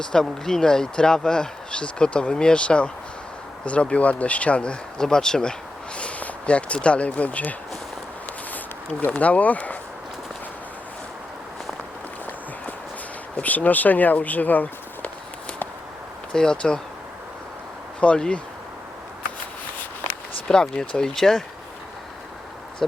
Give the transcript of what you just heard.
Tam glinę i trawę, wszystko to wymieszam, zrobię ładne ściany. Zobaczymy, jak to dalej będzie wyglądało. Do przenoszenia używam tej oto folii. Sprawnie to idzie.